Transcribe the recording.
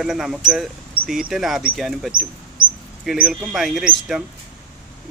നമുക്ക് തീറ്റ ലാഭിക്കാനും പറ്റും. കിളികൾക്കും ഭയങ്കര ഇഷ്ടം.